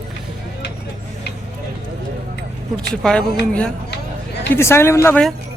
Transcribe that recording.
पुढचे पाय बघून घ्या. किती सांगले म्हणला भैया?